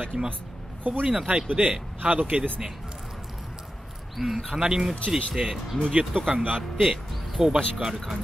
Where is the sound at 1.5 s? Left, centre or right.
Right.